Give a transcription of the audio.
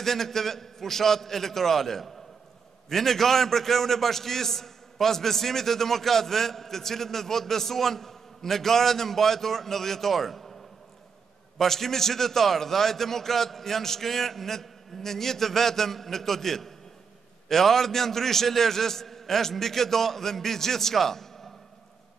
Në këtë fushatë elektorale. Vjen në garën për kreun e bashkisë pas besimit të demokratëve, të cilët me votëbesuan në garën e mbajtur në dhjetor. Bashkimi Qytetar dhe ai demokrat janë shkrirë në një të vetëm në këto ditë. E ardhmja ndryshe e Lezhës është mbi këdo dhe mbi gjithçka.